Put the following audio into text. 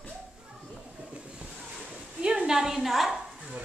You nutty nut.